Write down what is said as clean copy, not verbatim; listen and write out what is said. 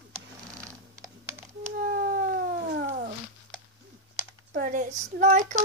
No. But it's like a